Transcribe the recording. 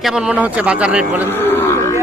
কেমন মনে হচ্ছে বাজার রেট বলেন?